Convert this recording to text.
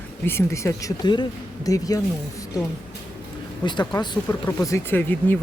84,90. Ось така супер пропозиція від Нівеа.